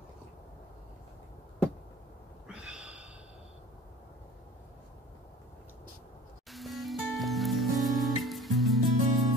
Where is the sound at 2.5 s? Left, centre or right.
Centre.